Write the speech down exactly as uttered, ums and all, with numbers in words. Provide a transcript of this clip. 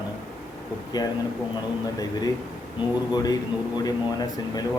പൊക്കിയാലിങ്ങനെ പൊങ്ങണതൊന്നുമല്ല. ഇവർ നൂറ് കോടി ഇരുന്നൂറ് കോടി മോനെ സിനിമയിൽ.